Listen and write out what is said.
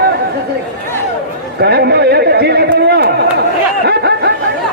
ಏಕ ಚೀಲ.